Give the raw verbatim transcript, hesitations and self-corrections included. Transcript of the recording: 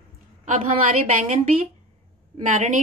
अब हमारे बैंगन भी मैरिनेट।